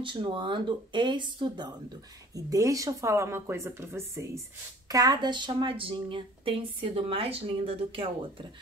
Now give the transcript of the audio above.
Continuando estudando. E deixa eu falar uma coisa para vocês. Cada chamadinha tem sido mais linda do que a outra.